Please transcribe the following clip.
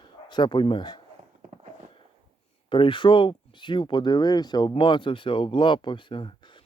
Все поймеш. Прийшов, сів, подивився, обмацався, облапався.